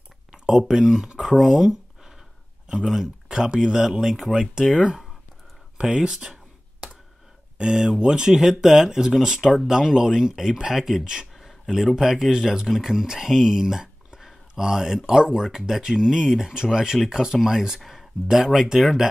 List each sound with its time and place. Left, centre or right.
0.3 s speech: centre
1.2 s a sound: centre
2.9 s speech: centre
5.9 s speech: centre
7.5 s speech: centre
11.3 s a sound: centre
11.9 s speech: centre
15.4 s speech: centre